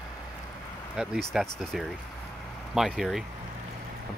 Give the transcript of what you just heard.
At least that's the theory. My theory. I'm